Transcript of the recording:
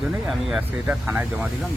জন্যই আমি আজকে এটা থানায় জমা দিলাম।